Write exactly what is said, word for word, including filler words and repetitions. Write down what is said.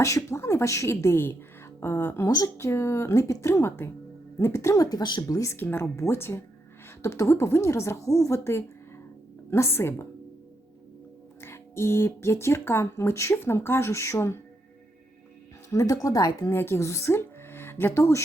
Ваші плани, ваші ідеї е, можуть е, не підтримати, не підтримати ваші близькі на роботі. Тобто ви повинні розраховувати на себе. І п'ятірка мечів нам каже, що не докладайте ніяких зусиль для того,